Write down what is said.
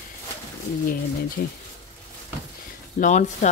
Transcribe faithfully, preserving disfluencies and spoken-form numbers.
ये लें जी, लॉन।